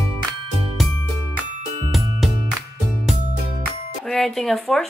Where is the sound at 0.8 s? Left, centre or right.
Centre.